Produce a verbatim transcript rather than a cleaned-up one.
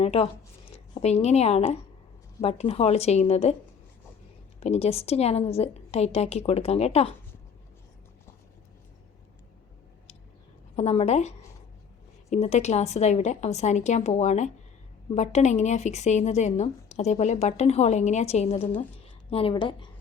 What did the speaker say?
കേട്ടോ. അപ്പോൾ ഇങ്ങനെയാണ് ബട്ടൺ ഹോൾ ചെയ്യുന്നത്. പിന്നെ ജസ്റ്റ് ഞാനൊന്നത് ടൈറ്റാക്കി കൊടുക്കാം കേട്ടോ. അപ്പോൾ നമ്മുടെ ഇന്നത്തെ ക്ലാസ് ഇതാ ഇവിടെ അവസാനിക്കാൻ പോവാണ്. ബട്ടൺ എങ്ങനെയാണ് ഫിക്സ് ചെയ്യുന്നത് എന്നും അതേപോലെ ബട്ടൺ ഹോൾ എങ്ങനെയാണ് ചെയ്യുന്നതെന്ന് ഞാനിവിടെ.